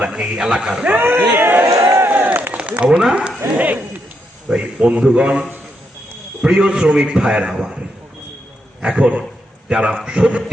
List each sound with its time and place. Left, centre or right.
0.0 s a man's voice: centre
0.9 s speech: right
1.3 s a sound: right; by 3.3 s centre
3.5 s a man's voice: right
8.8 s a man's voice: centre